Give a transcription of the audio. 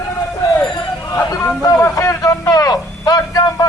হাতীবান্ধাবাসীর জন্য। বাগজাম।